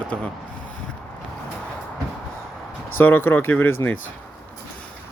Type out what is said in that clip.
40 років різниці.